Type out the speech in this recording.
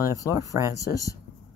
On the floor, Francis.